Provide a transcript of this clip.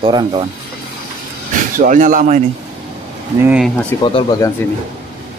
Kotoran kawan. Soalnya lama ini. Ini masih kotor bagian sini.